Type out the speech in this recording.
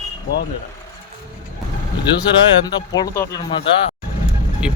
బాగుంది ఇక్కడ. చూసారా ఎంత పూల తోటలు అనమాట. ఈ.